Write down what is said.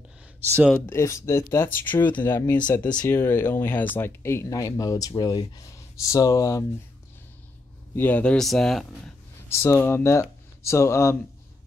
So if that's true, then that means that this here, it only has like 8 night modes really. So yeah, there's that. So.